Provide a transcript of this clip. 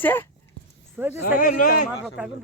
আমার।